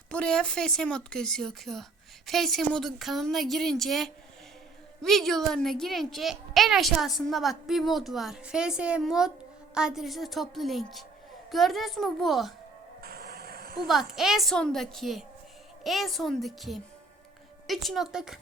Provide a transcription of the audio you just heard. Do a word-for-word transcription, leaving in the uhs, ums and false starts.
Buraya F S Mod gözüküyor. F S Mod'un kanalına girince, videolarına girince en aşağısında bak bir mod var. F S Mod adresi toplu link. Gördünüz mü bu? Bu bak en sondaki. En sondaki üç nokta kırk.